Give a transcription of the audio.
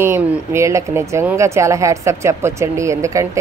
వీళ్ళకి నిజంగా చాలా హ్యాట్సప్ చెప్పొచ్చండి. ఎందుకంటే.